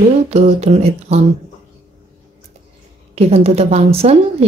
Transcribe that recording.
To turn it on. Given to the function,